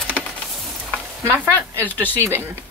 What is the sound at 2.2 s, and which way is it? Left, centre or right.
Speech, right.